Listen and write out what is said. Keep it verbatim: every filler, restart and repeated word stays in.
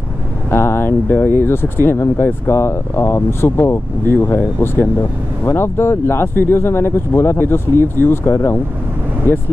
And ये जो sixteen M M का इसका सुपर व्यू है उसके अंदर। One of the last videos में मैंने कुछ बोला था, जो स्लीव्स यूज़ कर रहा हूँ ये।